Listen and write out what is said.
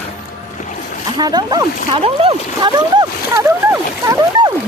หาวดงดงหาวดงดงหาวดงดงหาวดงดงหาวดงดง